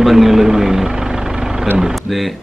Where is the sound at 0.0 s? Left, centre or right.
Centre.